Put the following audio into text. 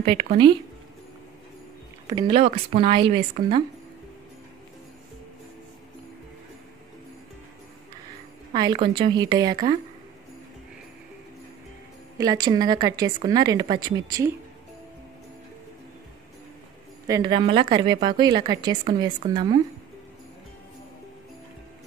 పెట్టుకొని ఇప్పుడు ఇందులో ఒక స్పూన్ ఆయిల్ వేసుకుందాం. ఆయిల్ కొంచెం హీట్ అయ్యాక ఇలా చిన్నగా కట్ చేసుకున్న 2 పచ్చిమిర్చి, 2 రమ్మల కరివేపాకు ఇలా కట్ చేసుకుని వేసుకుందాము.